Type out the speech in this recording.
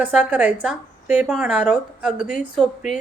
कसा करायचा ते पाहणार आहोत. अगदी सोपी.